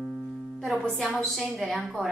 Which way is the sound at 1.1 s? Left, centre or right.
Centre.